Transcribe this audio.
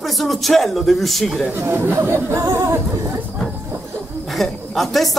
Preso l'uccello, devi uscire. A testa.